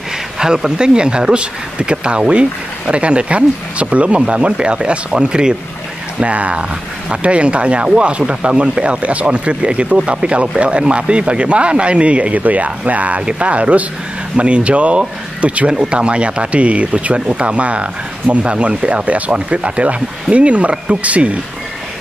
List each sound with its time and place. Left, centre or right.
0.4 s speech: centre
6.1 s speech: right